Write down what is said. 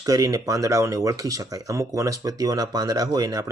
કરીને પાંદડાઓને ઓળખી શકાય. અમુક વનસ્પતિઓના પાંદડા હોય એને આપણે.